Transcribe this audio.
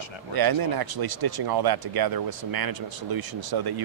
Yeah, and then actually stitching all that together with some management solutions so that you